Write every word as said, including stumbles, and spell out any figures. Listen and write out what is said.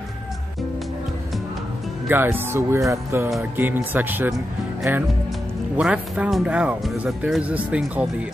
Guys, so we're at the gaming section, and what I found out is that there's this thing called the